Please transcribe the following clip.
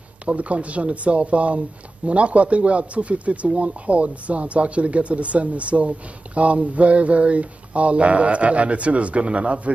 Of the competition itself. Monaco, I think we are 250 to 1 odds to actually get to the semis. So very, very long odds. And the team has gotten an average.